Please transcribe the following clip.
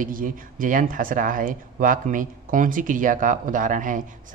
देखिए, जयंत हंस रहा है वाक्य में कौन सी क्रिया का उदाहरण है?